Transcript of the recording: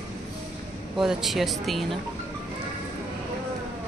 बहुत अच्छी आस्तीन है।